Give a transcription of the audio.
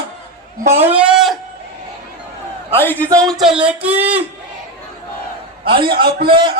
मावळे, आई जिजाऊंच्या लेकी आणि आपले.